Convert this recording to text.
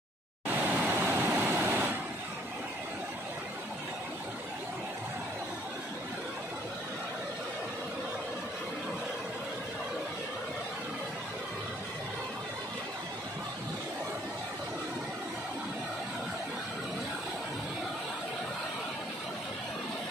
(no speech)